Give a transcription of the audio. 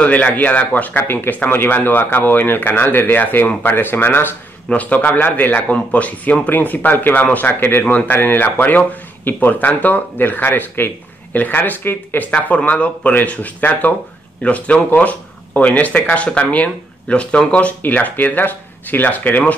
De la guía de aquascaping que estamos llevando a cabo en el canal desde hace un par de semanas, nos toca hablar de la composición principal que vamos a querer montar en el acuario y por tanto del hardscape. El hardscape está formado por el sustrato, los troncos o en este caso también los troncos y las piedras si las queremos